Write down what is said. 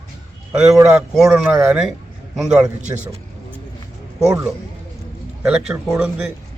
అదే కూడా కోడ్ ఉన్నా కానీ ముందు వాళ్ళకి ఇచ్చేసాం. కోడ్లో ఎలక్షన్ కోడ్ ఉంది.